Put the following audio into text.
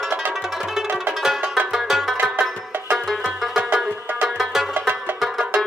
(no speech)